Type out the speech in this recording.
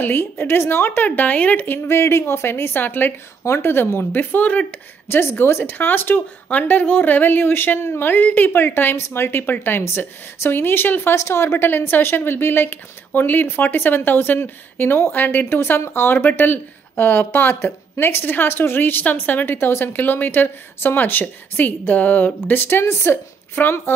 It is not a direct invading of any satellite onto the moon. Before it just goes, it has to undergo revolution multiple times, multiple times. So initial first orbital insertion will be like only in 47,000, and into some orbital path. Next, it has to reach some 70,000 kilometer, so much. See, the distance from